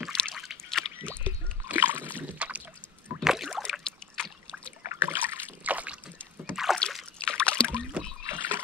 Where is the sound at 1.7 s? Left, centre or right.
Right.